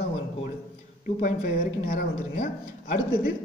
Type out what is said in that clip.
வரும் கோடு. 2.5 வரைக்கும் நேராக வந்துடுங்க. அடுத்தது.